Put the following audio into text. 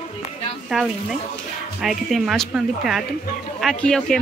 Tá lindo, né? Aí aqui tem mais pano de prato. Aqui é o que?